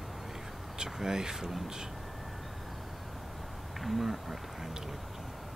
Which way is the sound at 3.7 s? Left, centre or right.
Centre.